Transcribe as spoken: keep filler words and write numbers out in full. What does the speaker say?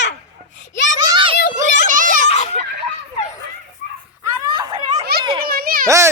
এই।